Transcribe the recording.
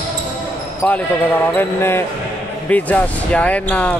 Πάλι το καταλαβαίνουνε. Μπίτζας για ένα.